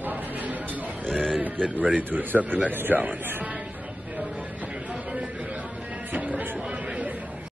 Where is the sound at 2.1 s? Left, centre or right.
Right.